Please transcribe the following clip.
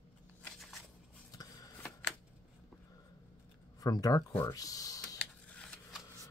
From Dark Horse.